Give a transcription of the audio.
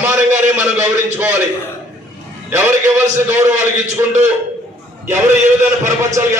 సమానంగానే మనం గౌరవించుకోవాలి. ఎవరికి ఇవ్వాల్సిన గౌరవం వాళ్ళకి ఇచ్చుకుంటూ ఎవరు ఏ విధమైన పరపక్షాలకు.